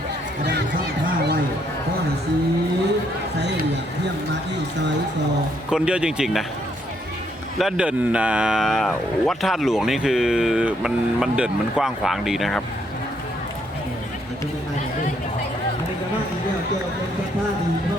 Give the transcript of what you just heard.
ดังคำท่าไว้ขอให้สี ใสเหลี่ยมเทียมมานี่ซอยซอ คนเยอะจริง ๆ นะ และเดิน วัดธาตุหลวงนี่คือมันเด่นมันกว้างขวางดีนะครับ อาจจะไม่ง่ายเลยอันนี้ก็มาอีกแล้วเจ้าเป็นสภาพดี